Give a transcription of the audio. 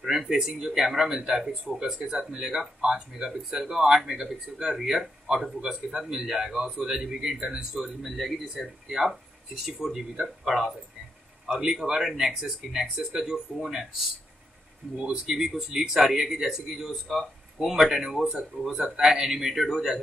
Front facing जो camera मिलता है फिक्स फोकस के साथ मिलेगा 5 मेगापिक्सल का और 8 मेगापिक्सल का rear auto focus के साथ मिल जाएगा और 16 GB की इंटरनल स्टोरेज मिल जाएगी जिसे कि आप 64 GB तक बढ़ा सकते हैं। अगली खबर है नेक्सस की। नेक्सस का जो फ़ोन है वो उसकी भी कुछ लीक्स आ रही है कि जैसे कि जो उसका होम बटन है वो हो सकता है एनिमेटेड हो, जैसा।